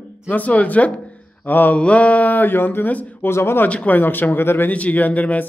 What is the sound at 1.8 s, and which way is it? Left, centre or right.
Mantra, left.